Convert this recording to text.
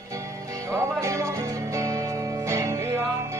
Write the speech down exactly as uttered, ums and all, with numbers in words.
Что возьмет ее?